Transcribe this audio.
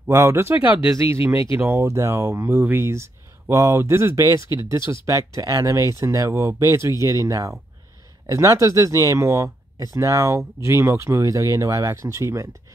Well, just like how Disney's remaking all their movies, well, this is basically the disrespect to animation that we're basically getting now. It's not just Disney anymore, it's now DreamWorks movies are getting the live action treatment.